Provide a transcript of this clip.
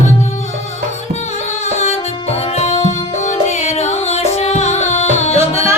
যদুনাথ, পুরাও মনের সাধ।